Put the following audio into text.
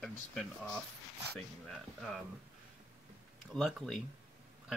I've just been off thinking that. Luckily,